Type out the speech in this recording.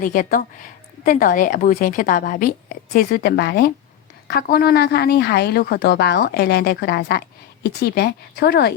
りがとう。သင့်တော်တဲ့အပူချိန်ဖြစ်သွားပါပြီ။ကျေးဇူးတင်ပါတယ်။箱の中に入る言葉を選んでください。1番、ちょうど。